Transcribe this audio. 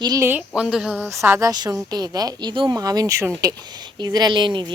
ಇಲ್ಲಿ ಒಂದು ಸಾದಾ ಶುಂಠಿ ಇದೆ, ಇದು ಮಾವಿನ ಶುಂಠಿ. ಇದರಲ್ಲೇನಿದೆಯಾ?